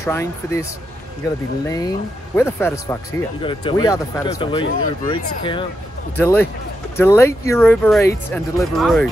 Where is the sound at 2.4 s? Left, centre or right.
Centre.